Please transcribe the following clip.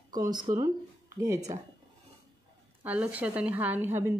कंस करून घ्यायचा. लक्षात? आणि हा आणि हा बिंदू.